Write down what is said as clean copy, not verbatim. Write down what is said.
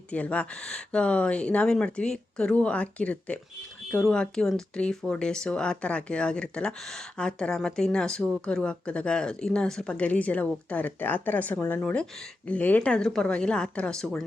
ಅಲ್ವಾ, ನಾವೇನು ಮಾಡ್ತೀವಿ, ಕರು ಹಾಕಿರುತ್ತೆ, ಕರು ಹಾಕಿ ಒಂದು 3-4 ಡೇಸು ಆ ಥರ ಆಗಿರುತ್ತಲ್ಲ ಆ ಥರ. ಮತ್ತು ಇನ್ನು ಹಸು ಕರು ಹಾಕಿದಾಗ ಇನ್ನೂ ಸ್ವಲ್ಪ ಗಲೀಜೆಲ್ಲ ಹೋಗ್ತಾ ಇರುತ್ತೆ. ಆ ಥರ ಹಸುಗಳನ್ನ ನೋಡಿ ಲೇಟಾದರೂ ಪರವಾಗಿಲ್ಲ, ಆ ಥರ ಹಸುಗಳನ್ನ.